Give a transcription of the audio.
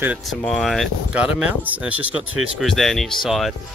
Fit it to my gutter mounts, and it's just got two screws there on each side.